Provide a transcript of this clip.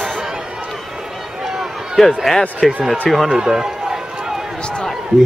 He got his ass kicked in the 200 though.